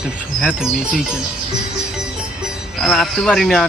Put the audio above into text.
হ্যাঁ, তো মিস হইছে না, আর আটতে পারি না।